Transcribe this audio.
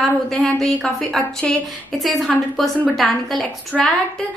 होते हैं, तो ये काफी अच्छे, it says 100% botanical extract.